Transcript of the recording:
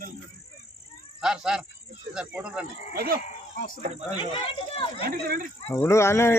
Sir, sir, sir, ఫోటోలు రండి. అవును, అన్న.